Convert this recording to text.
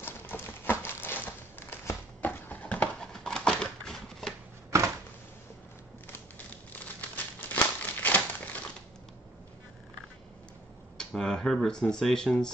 Herbert Sensations.